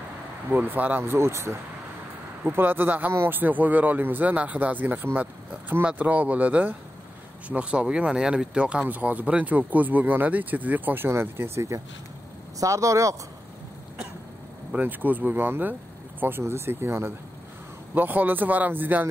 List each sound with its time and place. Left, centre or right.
0.5 s speech: right
11.1 s speech: right
14.8 s speech: right